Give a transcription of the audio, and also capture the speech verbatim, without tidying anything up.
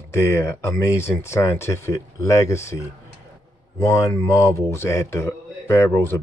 Their amazing scientific legacy, one marvels at the pharaoh's.